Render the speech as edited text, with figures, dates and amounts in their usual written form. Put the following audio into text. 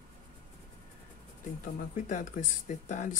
Tem que tomar cuidado com esses detalhes.